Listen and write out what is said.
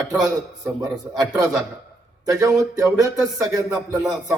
18 18 जागा, त्याच्यामुळे तेवढ्यातच सगळ्यांना आपल्याला.